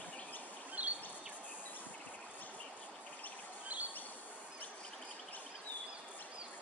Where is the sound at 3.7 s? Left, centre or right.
Right.